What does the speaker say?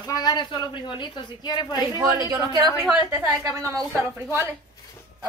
Pues agarre solo frijolitos si quiere. Pues frijoles, yo no quiero frijoles, usted sabe que a mí no me gustan los frijoles.